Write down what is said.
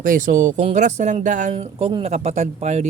Okay, so congrats na lang daan kung nakapatad pa kayo.